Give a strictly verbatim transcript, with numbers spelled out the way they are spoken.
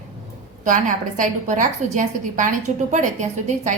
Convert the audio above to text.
તો આને આપણે સાઈડ ઉપર રાખશું, જ્યાં સુધી પાણી છૂટું પડે ત્યાં સુધી સાઈડ.